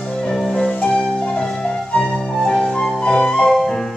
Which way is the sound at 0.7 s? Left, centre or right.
Left.